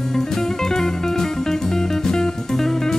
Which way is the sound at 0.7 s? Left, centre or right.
Centre.